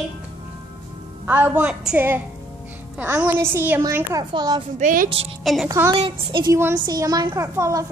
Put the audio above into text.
I want to see a minecart fall off a bridge. In the comments, if you want to see a minecart fall off.